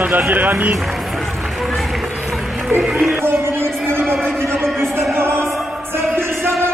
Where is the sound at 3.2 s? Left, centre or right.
Right.